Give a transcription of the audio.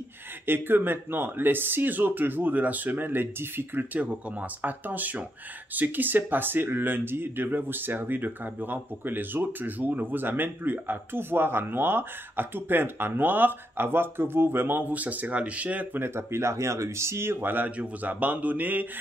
Et que maintenant, les 6 autres jours de la semaine, les difficultés recommencent. Attention, ce qui s'est passé lundi devrait vous servir de carburant pour que les autres jours ne vous amènent plus à tout voir en noir, à tout peindre en noir, à voir que vous, vraiment, vous, ça sera l'échec, vous n'êtes appelé à rien réussir, voilà, Dieu vous a abandonné.